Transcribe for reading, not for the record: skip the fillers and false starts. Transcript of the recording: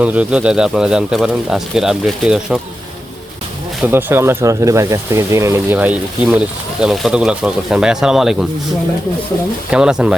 রইল যাতে আপনারা জানতে পারেন আজকের আপডেটটি দর্শক। তো দর্শক, আমরা সরাসরি ভাইয়ের কাছ থেকে জেনে নিই যে ভাই কি মরিচ এবং কতগুলো ক্রয় করছেন। ভাই আসসালামু আলাইকুম। ওয়ালাইকুম আসসালাম। কেমন আছেন ভাই?